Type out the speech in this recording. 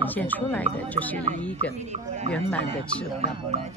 现出来的就是一个圆满的智慧。